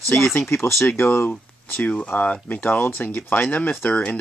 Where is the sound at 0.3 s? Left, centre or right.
Left.